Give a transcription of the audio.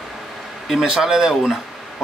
Y me sale de una.